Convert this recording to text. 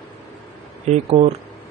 एक और।